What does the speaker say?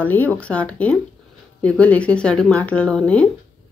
ఒకసారికి. ఇదిగో లేసేసాడు మాటల్లోనే.